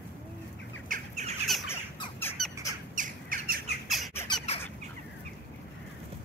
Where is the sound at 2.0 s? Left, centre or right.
Centre.